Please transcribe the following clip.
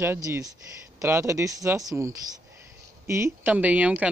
Já diz, trata desses assuntos. E também é um canal.